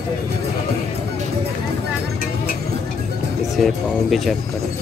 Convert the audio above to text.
इसे पाँव भी चेक करें।